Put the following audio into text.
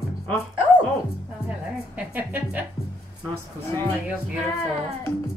Oh, oh. Oh, hello. Nice to see you. Oh, you're beautiful.